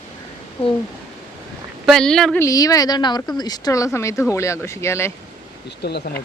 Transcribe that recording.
ഓ, ഇപ്പം എല്ലാവർക്കും ലീവ് ആയതുകൊണ്ട് അവർക്ക് ഇഷ്ടമുള്ള സമയത്ത് ഹോളി ആഘോഷിക്കാം അല്ലേ? ഇഷ്ടമുള്ള സമയത്ത്.